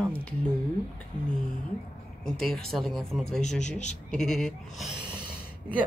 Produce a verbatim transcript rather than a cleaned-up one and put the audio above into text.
Niet leuk, nee. In tegenstelling van de twee zusjes. Ja.